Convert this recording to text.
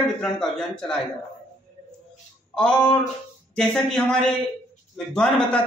वितरण का अभियान चलाया जा रहा है। और जैसा कि हमारे विद्वान बताते